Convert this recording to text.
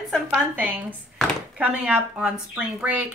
Some fun things coming up on spring break.